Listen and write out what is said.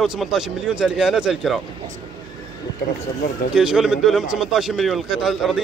18 مليون تاع الاعانة تاع الكرا. كي شغل مدوا لهم 18 مليون القطعة الأرضية.